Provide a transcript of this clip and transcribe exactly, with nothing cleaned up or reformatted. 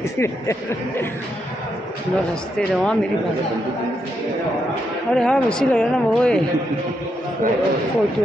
लोग हंसते रहो। हाँ मेरी बात। अरे हाँ, उसी लग रहा ना वो है फोटो।